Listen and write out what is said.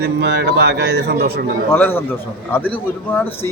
സിനിമയുടെ ഭാഗമായ സന്തോഷമുണ്ടല്ലോ. വളരെ സന്തോഷമാണ്. അതിൽ ഒരുപാട്.